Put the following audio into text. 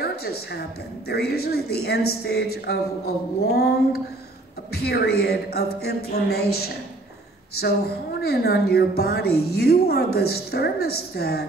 Don't just happen. They're usually the end stage of a long period of inflammation. So hone in on your body. You are the thermostat.